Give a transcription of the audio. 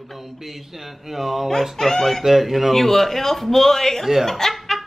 Gonna be, you know, all that stuff like that, you know. You a elf boy. Yeah.